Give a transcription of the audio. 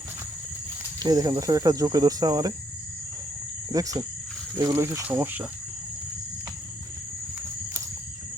এই দেখেন দর্শক, একটা জোকে ধরছে আমারে, দেখছেন? এগুলো হচ্ছে সমস্যা।